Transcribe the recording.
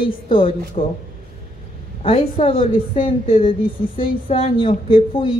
Histórico. A esa adolescente de 16 años que fui.